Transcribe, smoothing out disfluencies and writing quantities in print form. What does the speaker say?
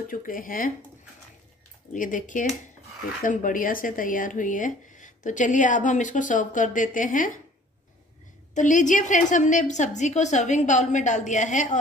चुके हैं। ये देखिए एकदम बढ़िया से तैयार हुई है। तो चलिए अब हम इसको सर्व कर देते हैं। तो लीजिए फ्रेंड्स, हमने सब्जी को सर्विंग बाउल में डाल दिया है।